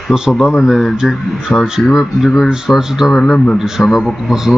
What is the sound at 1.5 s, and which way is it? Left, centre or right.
Speech, left.